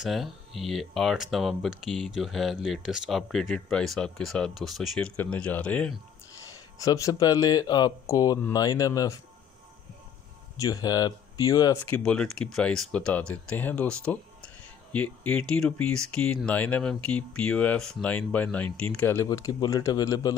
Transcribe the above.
हैं। ये 8 नवंबर की जो है latest updated price आपके साथ दोस्तों शेयर करने जा रहे हैं। सबसे पहले आपको 9 mm जो है POF की बुलेट की प्राइस बता देते हैं दोस्तों। ये 80 रुपीज़ की 9 mm की POF 9x19 calibre की बुलेट अवेलेबल।